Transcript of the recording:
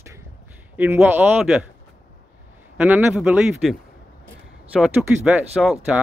In what order? And I never believed him. So I took his bets all the time.